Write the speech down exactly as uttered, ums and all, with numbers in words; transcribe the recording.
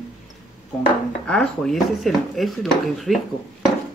Con el ajo, y ese es, el, ese es lo que es rico.